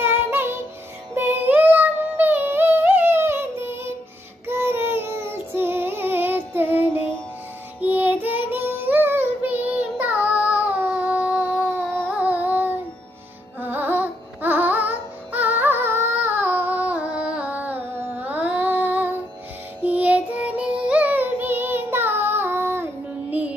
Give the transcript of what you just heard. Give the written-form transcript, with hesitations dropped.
வெள்ளம் வேந்தேன் கரையில் சேர்த்தனை எதனில் வீழ்ந்தான். ஆ ஆ ஆ எதனில் வீழ்ந்தான்.